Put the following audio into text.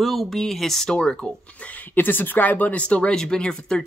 Will be historical. If the subscribe button is still red, you've been here for 13